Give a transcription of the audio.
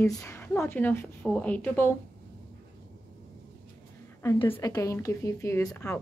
Is large enough for a double and does again give you views out